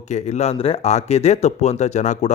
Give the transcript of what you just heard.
ಇಲ್ಲ ಅಂದ್ರೆ ಆಕೆದೇ ತಪ್ಪು ಅಂತ ಜನ ಕೂಡ.